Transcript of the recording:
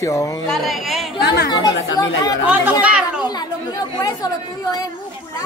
La regué. La Camila llorando. Otto Carlos. Lo mío es hueso, lo tuyo es músculo.